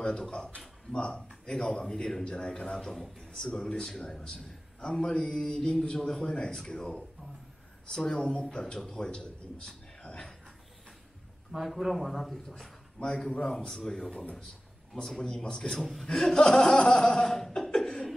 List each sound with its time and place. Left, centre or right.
0.0 s a man's voice: centre
8.0 s a man's voice: centre
8.9 s a sound: centre
11.6 s speech: centre
12.2 s a man's voice: centre
13.0 s a man's voice: left
15.8 s speech: centre
16.1 s a man's voice: centre
17.5 s chuckle: left